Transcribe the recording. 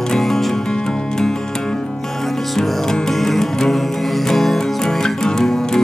Angel. Might as well be me as we go.